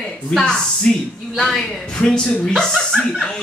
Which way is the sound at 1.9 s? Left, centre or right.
Left.